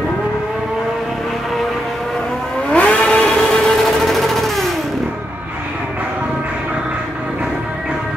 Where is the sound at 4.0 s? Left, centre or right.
Centre.